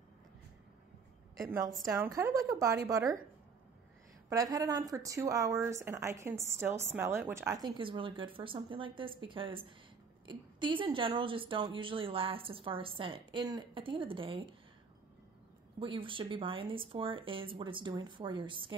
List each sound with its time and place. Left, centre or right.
1.4 s speech: centre
4.3 s a woman's voice: centre
15.8 s a woman's voice: right